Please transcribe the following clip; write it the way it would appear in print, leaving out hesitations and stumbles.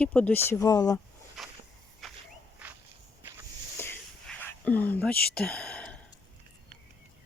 Подосівала. Бачите.